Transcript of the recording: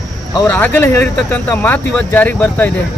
ಅವ್ರು ಆಗಲೇ ಹೇಳಿರ್ತಕ್ಕಂಥ ಮಾತು ಇವತ್ತು ಜಾರಿಗೆ ಬರ್ತಾ ಇದೆ.